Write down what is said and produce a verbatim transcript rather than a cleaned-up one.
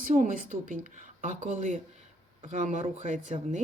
Сьомий ступінь. А коли гама рухається вниз,